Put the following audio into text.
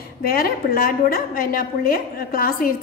വേറെ പിള്ളേരുടെ കൂടെ പിന്നെ പുള്ളിയെ ക്ലാസ്സിൽ.